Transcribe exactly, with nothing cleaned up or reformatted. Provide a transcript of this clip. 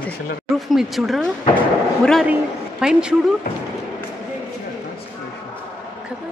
Roof మీద చూడరా మురారి, పైన చూడు కదా.